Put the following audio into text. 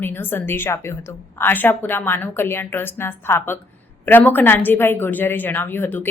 સંદેશ આપ્યો હતો. આશાપુરા માનવ કલ્યાણ ટ્રસ્ટના સ્થાપક પ્રમુખ નાનજીભાઈ ગુર્જરે જણાવ્યું હતું કે.